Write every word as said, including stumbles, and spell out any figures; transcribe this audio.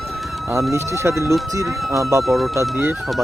আহ, মিষ্টির সাথে লুচির আহ, বা পরোটা দিয়ে সবাই।